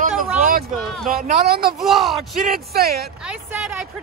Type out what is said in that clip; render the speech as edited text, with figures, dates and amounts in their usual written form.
On the vlog though. Not on the vlog. She didn't say it. I said I